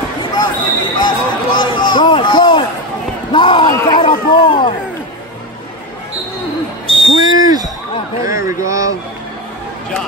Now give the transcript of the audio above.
Good, good. Nice, atta boy. Squeeze. There we go.